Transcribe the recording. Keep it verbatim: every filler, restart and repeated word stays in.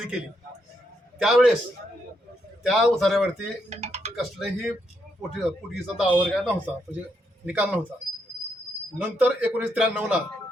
केली. त्यावेळेस त्या उतार्यावरती कसलेही पोटी पोटगीचा दावा वगैरे काय नव्हता, म्हणजे निकाल नव्हता. नंतर एकोणीसशे त्र्याण्णवला.